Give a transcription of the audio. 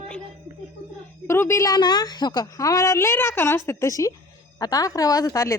रुबीला ना हो का, आम्हाला लय राखण असते तशी. आता 11 वाजत आले.